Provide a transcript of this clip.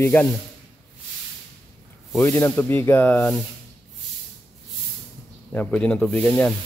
Tubigan. Pwede ng tubigan. Yan, pwede ng tubigan yan.